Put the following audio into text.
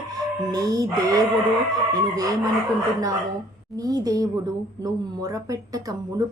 నీ దేవుడు నువ్వేమనుకుంటున్నావో, నీ దేవుడు నువ్వు మొరపెట్టక.